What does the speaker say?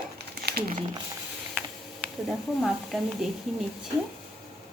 সুজি। তো দেখো মাপটা আমি দেখিয়ে নিচ্ছি।